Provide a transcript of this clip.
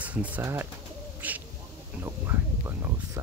Inside. Nope, but no.